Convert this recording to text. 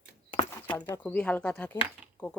ছাদটা খুবই হালকা থাকে। কোকো।